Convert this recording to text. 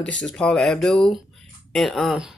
This is Paula Abdul, and.